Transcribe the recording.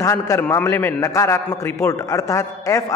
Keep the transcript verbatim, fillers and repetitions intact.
कर मामले में नकारात्मक रिपोर्ट अर्थात एफ।